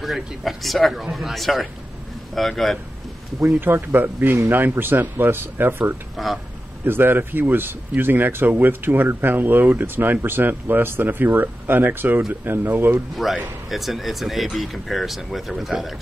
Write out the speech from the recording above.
We're going to keep these people here all night. Sorry. Go ahead. When you talked about being 9% less effort, is that if he was using an exo with 200-pound load, it's 9% less than if he were unexoed and no load? Right. It's an AB comparison with or without.